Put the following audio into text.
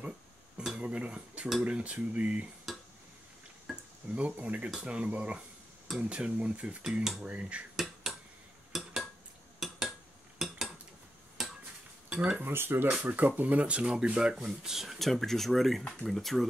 And then we're going to throw it into the milk when it gets down about a 110, 115 range. All right, I'm going to stir that for a couple of minutes and I'll be back when its temperature's ready. I'm going to throw